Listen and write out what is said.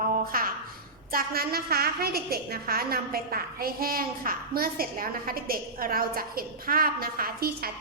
ค่ะ จากนั้นนะคะให้เด็กๆนะคะนำไปตากให้แห้งค่ะ เมื่อเสร็จแล้วนะคะ เด็กๆเราจะเห็นภาพนะคะที่ชัด